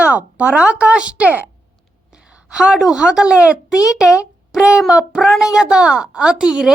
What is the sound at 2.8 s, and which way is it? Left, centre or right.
A woman's voice, centre.